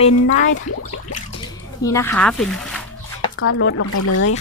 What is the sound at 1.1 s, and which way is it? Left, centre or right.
Speech, left.